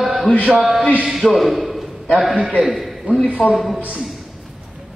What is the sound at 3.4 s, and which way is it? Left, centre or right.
Speech, left.